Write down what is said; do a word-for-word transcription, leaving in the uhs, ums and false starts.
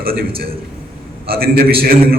തടഞ്ഞു വെച്ചായിരുന്നു. അതിന്റെ വിഷയം നിങ്ങൾ.